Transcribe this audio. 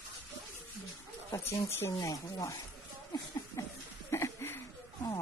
阁真亲呢，你看。哦。